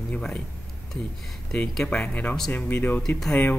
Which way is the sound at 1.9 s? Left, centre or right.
Left.